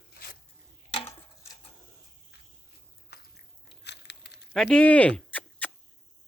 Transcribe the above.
สวัสดี